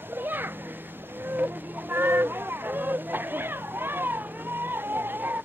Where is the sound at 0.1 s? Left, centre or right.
Right.